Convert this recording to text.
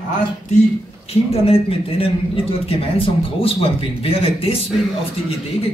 Auch die Kinder nicht, mit denen ich dort gemeinsam groß geworden bin, wäre deswegen auf die Idee gekommen,